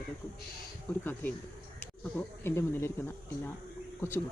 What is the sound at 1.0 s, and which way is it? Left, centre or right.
Speech, centre.